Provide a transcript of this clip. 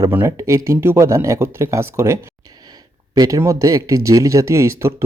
Carbonate এই তিনটি উপাদান একত্রে কাজ করে পেটের মধ্যে একটি জেলি জাতীয় স্তর।